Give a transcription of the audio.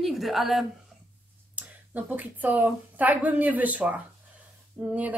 Nigdy, ale no póki co tak bym nie wyszła. Nie.